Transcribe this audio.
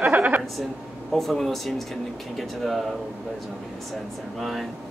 Princeton. Hopefully one of those teams can get to the, that doesn't make any sense, never mind.